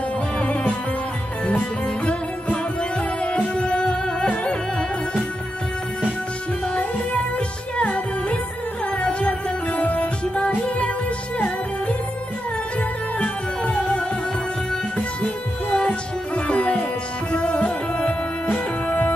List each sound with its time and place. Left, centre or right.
0.4 s music: left
2.5 s music: left
6.7 s music: left
13.2 s music: left